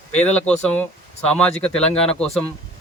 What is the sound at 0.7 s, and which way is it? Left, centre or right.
Speech, centre.